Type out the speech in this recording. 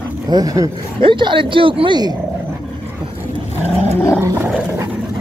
He trying to juke me.